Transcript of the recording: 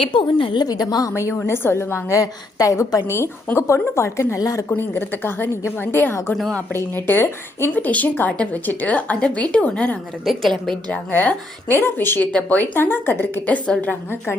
இப்போ நல்ல விதமாக அமையும்னு சொல்லுவாங்க. தயவு பண்ணி உங்கள் பொண்ணு வாழ்க்கை நல்லா இருக்கணுங்கிறதுக்காக நீங்கள் வந்தே ஆகணும் அப்படின்னுட்டு இன்விடேஷன் காட்ட வச்சுட்டு அந்த வீட்டு ஓனர் அங்கிருந்து கிளம்பிடுறாங்க. நேராக விஷயத்தை போய் தனா கதிர்கிட்ட சொல்கிறாங்க.